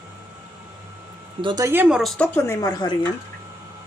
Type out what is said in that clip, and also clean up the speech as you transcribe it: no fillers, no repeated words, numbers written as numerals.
Додаємо розтоплений маргарин.